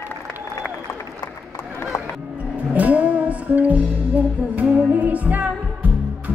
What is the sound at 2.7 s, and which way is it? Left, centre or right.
Music, right.